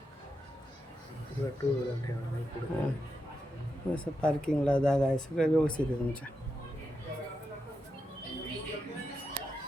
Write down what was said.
Two wheeler ठेवा नाही पुढे. हां, असं पार्किंगला जागा आहे, सगळं व्यवस्थित आहे तुमच्या.